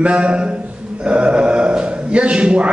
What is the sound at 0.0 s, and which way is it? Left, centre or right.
A man's voice, right.